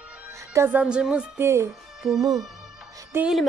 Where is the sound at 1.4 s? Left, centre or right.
Right.